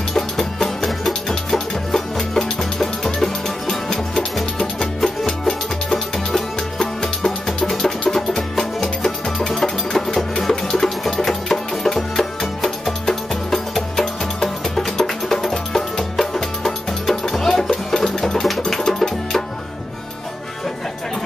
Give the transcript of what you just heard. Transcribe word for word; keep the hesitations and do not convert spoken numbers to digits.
(no speech)